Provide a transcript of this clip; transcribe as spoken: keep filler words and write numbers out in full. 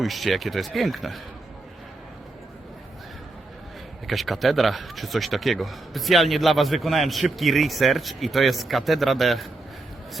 Spójrzcie, jakie to jest piękne. Jakaś katedra czy coś takiego. Specjalnie dla Was wykonałem szybki research i to jest katedra de.